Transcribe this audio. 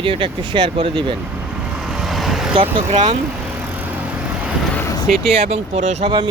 ভিডিওটা একটু শেয়ার করে দিবেন। চট্টগ্রাম সিটি এবং পৌরসভা।